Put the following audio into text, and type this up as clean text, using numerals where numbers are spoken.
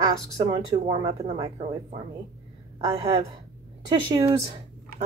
Ask someone to warm up in the microwave for me. I have tissues.